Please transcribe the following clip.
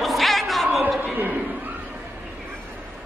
حسین آ موکشی۔